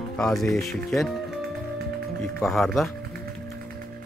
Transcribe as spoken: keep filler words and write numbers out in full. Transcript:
Taze yeşilken ilkbaharda.